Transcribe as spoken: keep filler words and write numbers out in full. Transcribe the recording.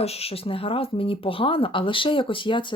Що щось не гаразд, мені погано, але ще якось я це.